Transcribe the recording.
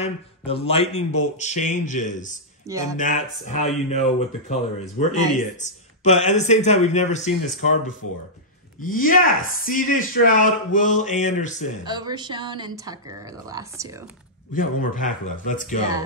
The lightning bolt changes, and that's how you know what the color is. We're idiots. But at the same time, we've never seen this card before. Yes! CJ Stroud, Will Anderson. Overshown and Tucker are the last two. We got one more pack left. Let's go.